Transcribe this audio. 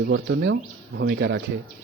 বিবর্তনেও ভূমিকা রাখে।